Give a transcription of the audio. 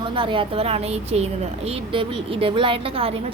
അറിയാത്തവരാണ് ഈ ചെയ്യുന്നത്. ഈ ഡബിളായിട്ടുള്ള കാര്യങ്ങൾ.